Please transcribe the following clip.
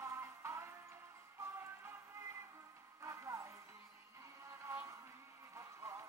Alles voller Leben, da bleib ich mir doch lieber treu.